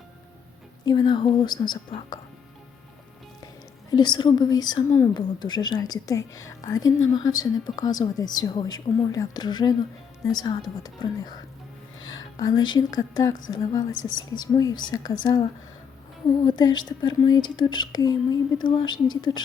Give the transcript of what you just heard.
І вона голосно заплакала. Лісорубові й самому було дуже жаль дітей, але він намагався не показувати цього й умовляв дружину не згадувати про них. Але жінка так заливалася слізьми і все казала: "О, де ж тепер мої діточки, мої бідолашні діточки?"